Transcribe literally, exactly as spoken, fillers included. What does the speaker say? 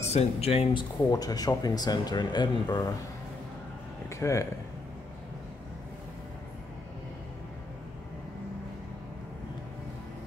Saint James Quarter Shopping Centre in Edinburgh. Okay.